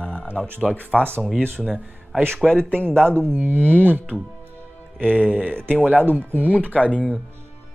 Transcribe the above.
A Naughty Dog façam isso, né? A Square tem dado muito, tem olhado com muito carinho.